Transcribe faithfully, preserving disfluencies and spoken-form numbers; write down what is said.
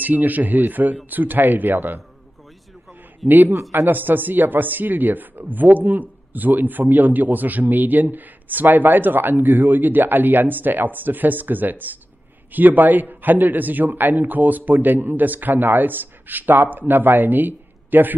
Medizinische Hilfe zuteil werde. Neben Anastasia Wassiljew wurden, so informieren die russischen Medien, zwei weitere Angehörige der Allianz der Ärzte festgesetzt. Hierbei handelt es sich um einen Korrespondenten des Kanals Stab Nawalny, der für